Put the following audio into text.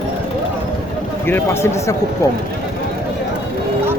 গিরের পার্সেন্টেজটা খুব কম।